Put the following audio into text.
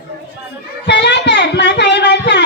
चला तर मासाहेबांचा.